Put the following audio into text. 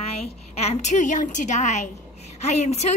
I am too young to die. I am so